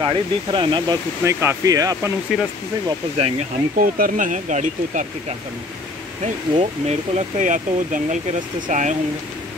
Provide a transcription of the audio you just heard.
गाड़ी दिख रहा है ना, बस उतना ही काफ़ी है। अपन उसी रास्ते से ही वापस जाएंगे। हमको उतरना है, गाड़ी को उतार के क्या करना है। नहीं, वो मेरे को लगता है या तो वो जंगल के रास्ते से आए होंगे।